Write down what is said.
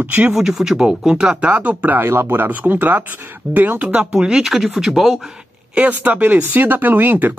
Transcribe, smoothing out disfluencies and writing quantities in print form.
De futebol, contratado para elaborar os contratos dentro da política de futebol estabelecida pelo Inter.